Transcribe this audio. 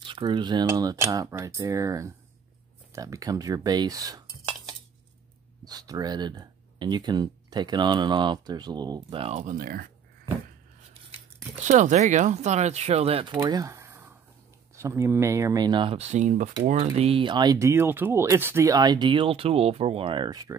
Screws in on the top right there, and that becomes your base. It's threaded, and you can take it on and off. There's a little valve in there. So there you go. Thought I'd show that for you. Something you may or may not have seen before. The ideal tool. It's the ideal tool for wire stripping.